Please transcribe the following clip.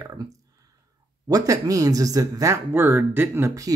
What that means is that that word didn't appear.